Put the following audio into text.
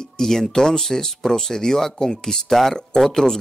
Y entonces procedió a conquistar otros